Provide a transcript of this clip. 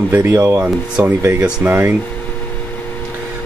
Video on Sony Vegas 9.